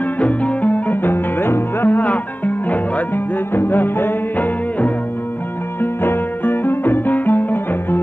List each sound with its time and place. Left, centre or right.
0.2 s music: left